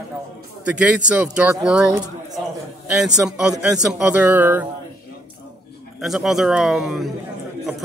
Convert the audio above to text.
The Gates of Dark World, and some other.